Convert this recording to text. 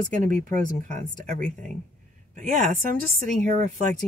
There's going to be pros and cons to everything. But yeah, so I'm just sitting here reflecting.